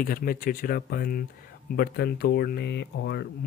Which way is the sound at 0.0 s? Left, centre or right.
Left.